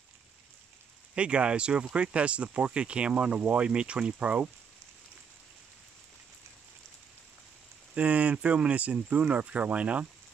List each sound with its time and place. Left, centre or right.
1.1 s speech: centre
7.9 s speech: right